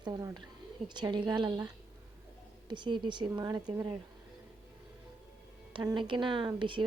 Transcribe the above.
ನೋಡಿರಿ. ಈಗ ಚಳಿಗಾಲಲ್ಲ, ಬಿಸಿ ಬಿಸಿ ಮಾಡಿ ತಿಂದರೆ ತಣ್ಣಗಿನ ಬಿಸಿ.